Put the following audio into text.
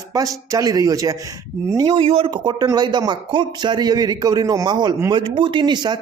આસપાસ ચાલી રહ્યો છે. New York cotton વાયદામાં ખૂબ સારી એવી રિકવરીનો માહોલ મજબૂતીની સાથે.